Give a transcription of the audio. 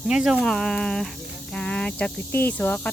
Nyob zoo os cov kwv tij suav qhov.